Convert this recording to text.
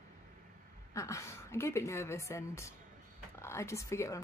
I get a bit nervous and I just forget what I'm